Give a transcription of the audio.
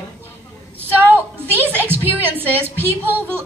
So these experiences people will